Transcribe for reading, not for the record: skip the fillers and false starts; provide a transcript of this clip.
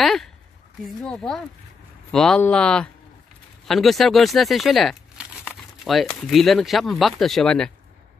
He? Gizli oba. Vallahi. Hani göster görsünler seni şöyle. Vay kıyılarını şey yapma bak da şöyle anne.